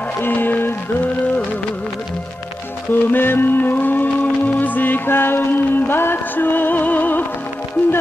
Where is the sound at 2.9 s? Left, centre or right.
Left.